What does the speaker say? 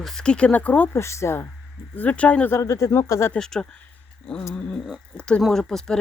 Скільки накропишся, звичайно, зараз будете знов казати, що хтось може посперечатися.